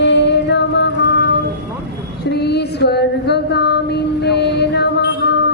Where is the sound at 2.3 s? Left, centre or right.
Left.